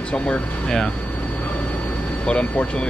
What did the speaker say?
Somewhere. Yeah. But unfortunately,